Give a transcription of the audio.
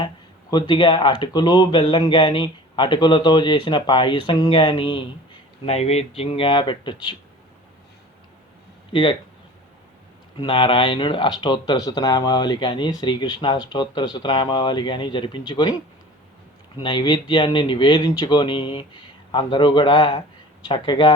కొద్దిగా అటుకులు బెల్లం కానీ అటుకులతో చేసిన పాయసం కానీ నైవేద్యంగా పెట్టచ్చు. ఇక నారాయణుడు అష్టోత్తర శతనామావళి కానీ శ్రీకృష్ణ అష్టోత్తర శతనామావళి కానీ జరిపించుకొని నైవేద్యాన్ని నివేదించుకొని అందరూ కూడా చక్కగా.